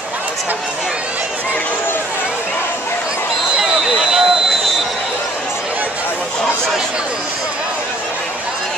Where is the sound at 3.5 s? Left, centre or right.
Centre.